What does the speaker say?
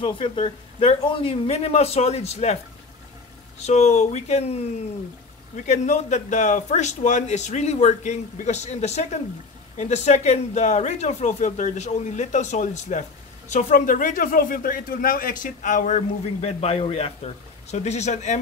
Flow filter, there are only minimal solids left. So we can note that the first one is really working because in the second radial flow filter, there's only little solids left. So from the radial flow filter, it will now exit our moving bed bioreactor. So this is an